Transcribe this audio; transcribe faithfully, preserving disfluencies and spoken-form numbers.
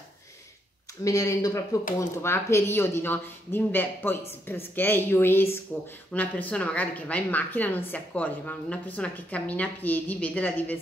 Me ne rendo proprio conto, ma a periodi, no? D'inverno, poi perché io esco, una persona magari che va in macchina non si accorge, ma una persona che cammina a piedi vede la diversità.